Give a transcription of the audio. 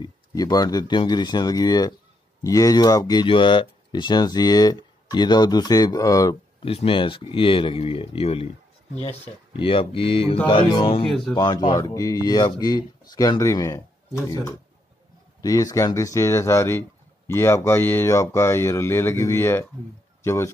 ये 0.33 ओम की रेजिस्टेंस लगी हुई है। ये जो आपकी जो है रेजिस्टेंस ये तो दूसरे इसमें है, ये लगी हुई है ये वाली। Yes sir. ये आपकी 39 ओम 5 वाट की, ये आपकी सेकेंडरी में है। Yes sir. तो ये सेकेंडरी स्टेज है सारी। ये आपका ये जो आपका ये रिले लगी हुई है, जब।